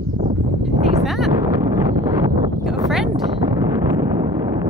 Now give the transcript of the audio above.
Who's that? You got a friend?